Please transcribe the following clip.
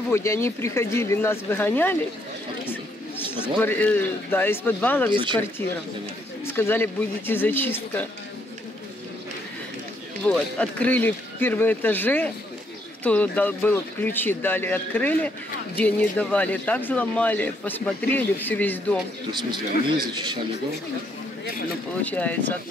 Сегодня они приходили, нас выгоняли. Откуда? С подвала? Да, из подвалов, из Зачем? Квартир. Сказали, будете зачистка. Вот. Открыли первые этажи, кто дал, был ключи, дали, открыли, где не давали, так взломали, посмотрели все весь дом. То есть, в смысле, они зачищали дом? Ну, получается.